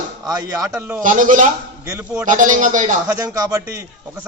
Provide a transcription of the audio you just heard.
ఈ ఆటల్లో గెలుపు సహజం కాబట్టి ఒకసారి.